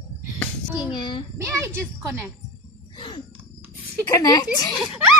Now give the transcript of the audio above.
May I just connect? Connect.